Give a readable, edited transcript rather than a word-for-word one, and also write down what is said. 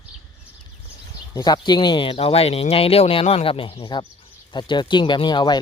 นี่ครับกิ่งนี่เอาไว้นี่ใหญ่เร็วแน่นอนครับนี่ครับ ถ้าเจอกิ่งแบบนี้เอาไว้